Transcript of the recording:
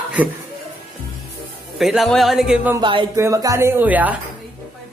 Wait lang kuya, kunin ko yung pambayad kuya. Magkano yung kuya?